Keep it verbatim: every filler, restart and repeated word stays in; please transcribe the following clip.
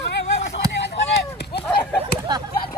Masuk balik, masuk balik.